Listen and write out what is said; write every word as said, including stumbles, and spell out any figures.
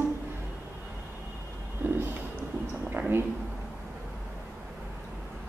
Vamos a borrar bien.